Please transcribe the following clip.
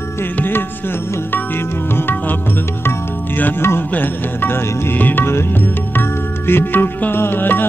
එලෙසම ඉමු අප යනු බැහැ දෛවය පිටුපාලා.